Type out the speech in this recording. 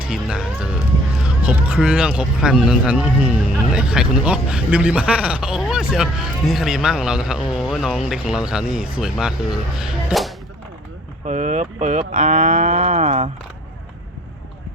ทีมนางเจอ ครบเครื่องครบครันนั้นฉันอื้อหือเอ๊ะใครคนนึงอ๋อลืมลีมาโอ้ยเสียวนี่ค่ะลีมาของเรานะคะโอ้ยน้องเด็กของเรานะคะนี่สวยมากคือ เปิ๊บเปิ๊บอ่า